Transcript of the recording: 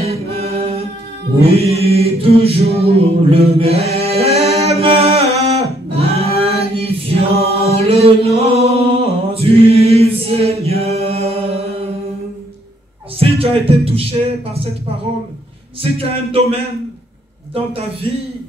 Oui, toujours le même. Magnifions le nom du Seigneur. Si tu as été touché par cette parole, si tu as un domaine dans ta vie.